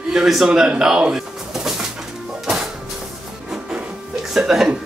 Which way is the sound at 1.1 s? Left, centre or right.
Centre.